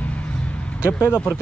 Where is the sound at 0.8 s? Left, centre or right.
Left.